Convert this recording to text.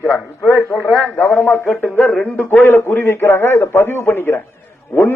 இப்பவே சொல்றேன், கவனமா கேட்டுங்க. 2 கோயிலை குறி வைக்கிறாங்க, இதை பதிவு பண்ணிக்கிறேன்.